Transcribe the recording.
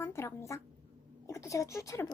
들어갑니다. 이것도 제가 출처를